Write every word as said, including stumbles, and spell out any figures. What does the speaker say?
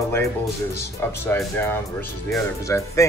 Labels is upside down versus the other, because I think